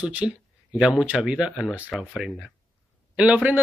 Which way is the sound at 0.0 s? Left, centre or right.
Centre.